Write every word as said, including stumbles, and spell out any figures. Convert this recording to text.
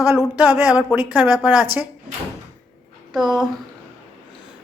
সকাল উঠতে হবে, আবার পরীক্ষার ব্যাপার আছে। তো।